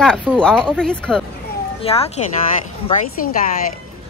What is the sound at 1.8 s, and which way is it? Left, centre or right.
Speech, centre.